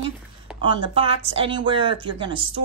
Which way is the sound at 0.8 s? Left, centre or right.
Centre.